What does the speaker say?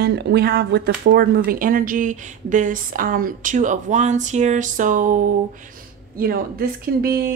And we have with the forward moving energy, this Two of Wands here. So, you know, this can be